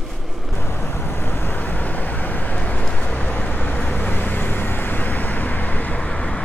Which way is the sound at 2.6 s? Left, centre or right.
Left.